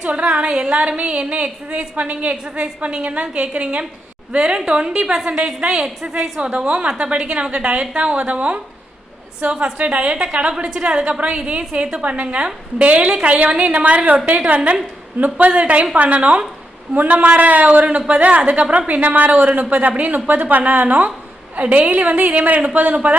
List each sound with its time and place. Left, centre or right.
0.0 s a woman's voice: right
6.0 s a woman's voice: centre
6.4 s a woman's voice: right